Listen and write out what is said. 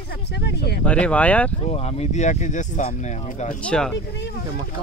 सबसे बड़ी है। अरे वाह यार, वो हमीदिया के जस्ट सामने हमीदा। अच्छा। मक्का।